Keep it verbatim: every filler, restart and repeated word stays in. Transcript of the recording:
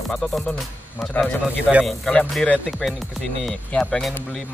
Atau tonton nih channel-channel kita Yap. nih. Kalian beli retik pengen kesini, Yap. pengen beli.